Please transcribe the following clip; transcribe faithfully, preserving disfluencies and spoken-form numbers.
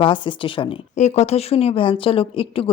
বাস স্টেশনে। এই কথা শুনে ভ্যান চালক একটু।